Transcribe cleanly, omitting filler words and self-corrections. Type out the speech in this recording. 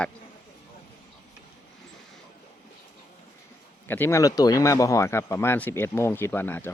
กับทีมงานรถตู้ยังมาบ่ฮอดครับ ประมาณ 11 โมงคิดว่าน่าจะ